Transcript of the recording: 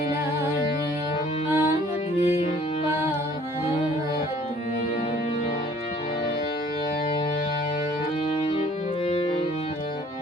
নাহি আঁখি পাতে।